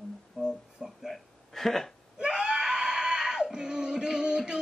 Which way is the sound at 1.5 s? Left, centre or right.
Centre.